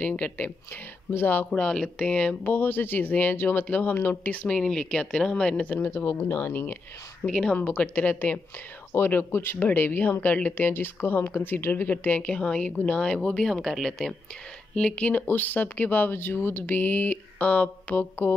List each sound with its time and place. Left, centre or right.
0.0 s speech: left
1.5 s speech: centre
2.4 s speech: left
4.6 s speech: centre
5.8 s speech: left
7.2 s speech: centre
7.5 s speech: left
8.9 s speech: left
10.7 s speech: left; by 13.5 s centre
13.5 s speech: centre
14.8 s speech: centre
15.2 s speech: left